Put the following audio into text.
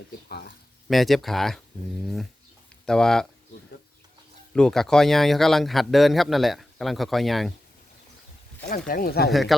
เจ็บขา แม่เจ็บขา แต่ว่า ลูกกับคอยยางอยู่กำลังหัดเดินครับนั่นแหละกำลังค่อยๆยาง กำลังแข็งมือเศร้า